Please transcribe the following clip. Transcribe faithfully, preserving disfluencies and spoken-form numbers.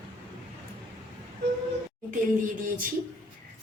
তেল দিয়ে দিয়েছি।